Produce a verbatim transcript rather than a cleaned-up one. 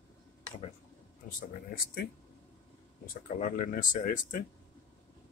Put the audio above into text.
A ver, vamos a ver este. Vamos a calarle en ese a este.